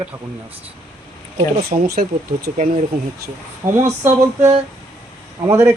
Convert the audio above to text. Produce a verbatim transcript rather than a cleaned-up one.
ঠাকুর নিয়ে আসছে। কতটা সমস্যায় পড়তে হচ্ছে, কেন এরকম হচ্ছে? সমস্যা বলতে আমাদের।